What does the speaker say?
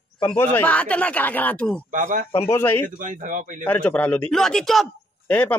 पंपोज भाई। बात ना करा करा तू। बाबा। पंपोज भाई। दुकान भगाओ पहले। अरे चुप रहा लोधी। लोधी चुप। ए।